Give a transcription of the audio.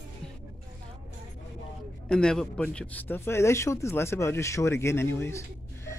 And they have a bunch of stuff. I showed this last time, but I'll just show it again anyways.